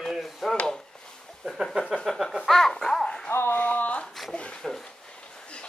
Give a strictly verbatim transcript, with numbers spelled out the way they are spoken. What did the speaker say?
Tunnel. Aw.